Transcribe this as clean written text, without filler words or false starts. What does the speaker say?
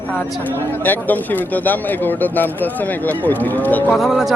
আচ্ছা, একদম সীমিত দাম। এই গরুটার দাম চাচ্ছে 1,35,000। কথা বলা।